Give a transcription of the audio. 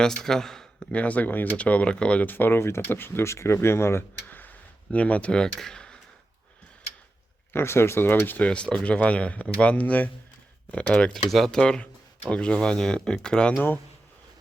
Gniazdek, bo mi zaczęło brakować otworów i na te przedłużki robiłem, ale nie ma to jak. No chcę już to zrobić, to jest ogrzewanie wanny, elektryzator, ogrzewanie kranu.